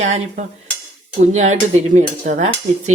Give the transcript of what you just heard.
ഞാനിപ്പോൾ കുഞ്ഞായിട്ട് തിരുമ്മിയെടുത്തതാ. മിക്സി.